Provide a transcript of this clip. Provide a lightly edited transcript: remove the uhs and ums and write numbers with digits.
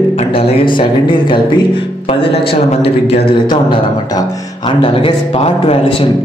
And అలాగే second year కలిపి 10 లక్షల మంది విద్యార్థులు అయితే ఉన్నారన్నమాట. అండ్ అలాగే స్పాట్ వాల్యుయేషన్.